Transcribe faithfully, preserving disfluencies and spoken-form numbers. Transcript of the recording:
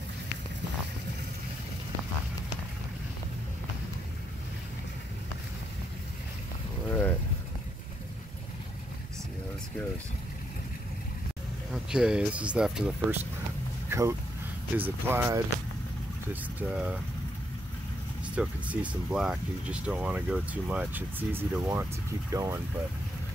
All right, see how this goes. Okay, this is after the first coat is applied. Just uh, still can see some black. You just don't want to go too much. It's easy to want to keep going, but